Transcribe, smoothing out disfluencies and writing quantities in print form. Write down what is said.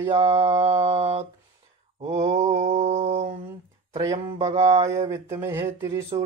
ॐ त्र्यंबकाय विद्महे त्रिशूल।